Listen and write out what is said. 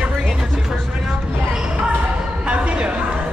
You're bringing your t-shirts right now? Yeah. How's he doing?